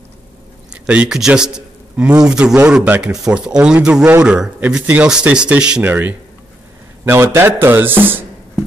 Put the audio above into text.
That you could just move the rotor back and forth, only the rotor, everything else stays stationary. Now what that does